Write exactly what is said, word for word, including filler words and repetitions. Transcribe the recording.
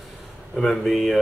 And then the.